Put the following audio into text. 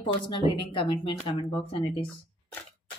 Personal reading, comment me in comment box and it is.